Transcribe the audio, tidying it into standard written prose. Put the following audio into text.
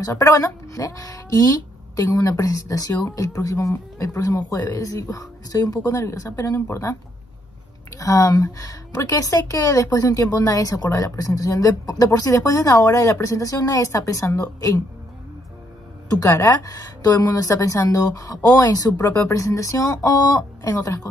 Pero bueno, ¿eh? Y tengo una presentación el próximo jueves y estoy un poco nerviosa, pero no importa. Porque sé que después de un tiempo nadie se acuerda de la presentación. De por sí, después de una hora de la presentación nadie está pensando en tu cara. Todo el mundo está pensando o en su propia presentación o en otras cosas.